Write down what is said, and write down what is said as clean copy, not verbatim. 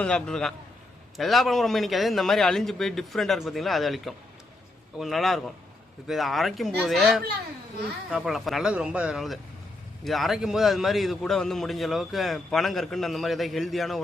சாப்பிட்ருக்கான். எல்லா பழமும் ரொம்ப இனிக்காது. இந்த மாதிரி அழிஞ்சு போய் டிஃப்ரெண்ட்டாக இருக்குது பார்த்தீங்களா, அது அழிக்கும், கொஞ்சம் நல்லாயிருக்கும். இப்போ இதை அரைக்கும் போதே சாப்பிடலாம், நல்லது, ரொம்ப நல்லது. இது அரைக்கும் போது அது மாதிரி இது கூட வந்து முடிஞ்ச அளவுக்கு பனங்கற்கண்டு அந்த மாதிரி ஏதாவது ஹெல்த்தியான.